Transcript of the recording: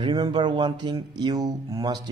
Remember one thing, you must